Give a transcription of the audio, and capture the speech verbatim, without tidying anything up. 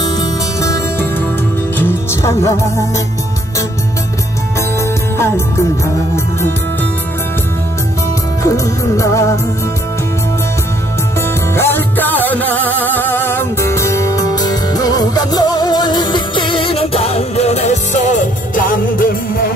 귀찮아 알끄나 끝나 갈까나 누가 노을 비키는 강변에서 잠든.